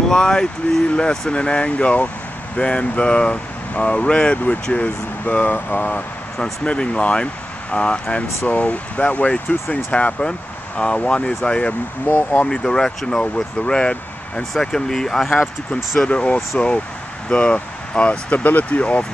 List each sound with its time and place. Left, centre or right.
0.1 s speech: centre; by 5.9 s left
6.4 s speech: centre
12.1 s speech: left
12.4 s speech: centre
16.0 s speech: left
18.3 s speech: left